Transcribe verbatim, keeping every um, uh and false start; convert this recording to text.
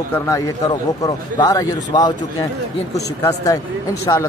करना, ये करो वो करो। बारह ये रुसवा हो चुके हैं, ये इनको शिकस्त है इंशाअल्लाह।